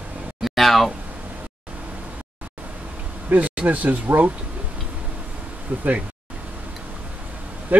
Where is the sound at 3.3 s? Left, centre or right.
Right.